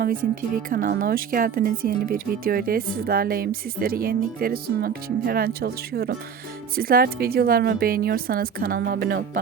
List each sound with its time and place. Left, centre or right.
0.0 s speech: right